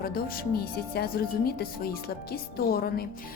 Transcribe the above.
Впродовж місяця зрозуміти свої слабкі сторони.